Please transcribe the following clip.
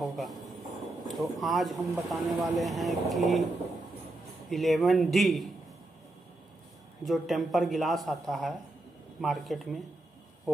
होगा। तो आज हम बताने वाले हैं कि 11D जो टेम्पर गिलास आता है मार्केट में, वो।